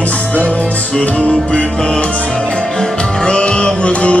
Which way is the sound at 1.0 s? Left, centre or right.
Left.